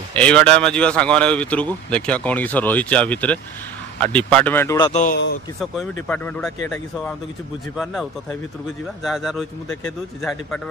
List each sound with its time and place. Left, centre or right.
0.1 s speech: centre
4.9 s speech: left
6.0 s speech: centre
7.7 s speech: centre